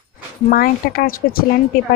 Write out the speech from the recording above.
মা একটা কাজ করছিলেন, পেপার।